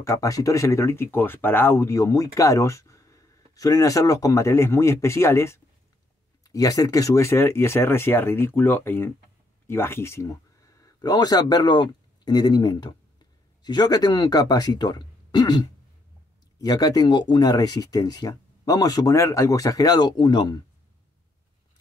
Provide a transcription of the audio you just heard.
Capacitores electrolíticos para audio muy caros suelen hacerlos con materiales muy especiales y hacer que su ISR sea ridículo y bajísimo. Pero vamos a verlo en detenimiento. Si yo acá tengo un capacitor y acá tengo una resistencia, vamos a suponer algo exagerado, un ohm.